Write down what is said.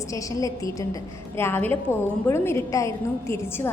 സ്റ്റേഷനിൽ എത്തിയിട്ടുണ്ട്. രാവിലെ പോകുമ്പോഴും ഇരുട്ടായിരുന്നു, തിരിച്ച്.